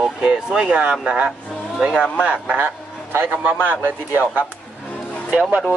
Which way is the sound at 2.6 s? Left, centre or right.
Right.